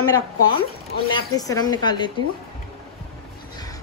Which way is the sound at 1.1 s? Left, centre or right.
Centre.